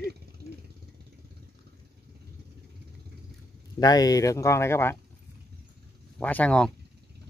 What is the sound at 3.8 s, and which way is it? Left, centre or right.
Speech, centre.